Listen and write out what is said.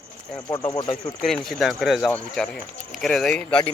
Photo બોટો shoot કરીને સીધા ઘરે જવાનું વિચાર છે. ઘરે જઈ ગાડી.